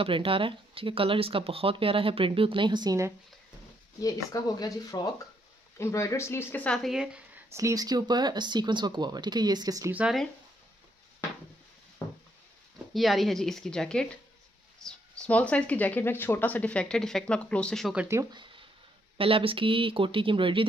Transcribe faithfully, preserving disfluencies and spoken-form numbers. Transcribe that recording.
Print आ रहा है, ठीक है। कलर इसका बहुत प्यारा है, प्रिंट भी उतना ही हसीन है। ये इसका हो गया जी frock, embroidered sleeves के साथ है ये, स्लीव्स के ऊपर सीक्वेंस वर्क हुआ हुआ है, ठीक है। ये इसके स्लीव्स आ रहे हैं। ये आ रही है जी इसकी jacket, small size की जैकेट में एक छोटा सा डिफेक्ट है, डिफेक्ट मैं आपको क्लोज से शो करती हूँ। पहले आप इसकी कोटी की एम्ब्रॉयडरी।